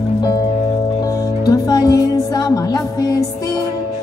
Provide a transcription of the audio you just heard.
Tuefalil sama la festil.